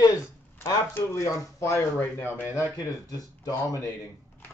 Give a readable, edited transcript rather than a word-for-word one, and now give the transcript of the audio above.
Is absolutely on fire right now, man. That kid is just dominating.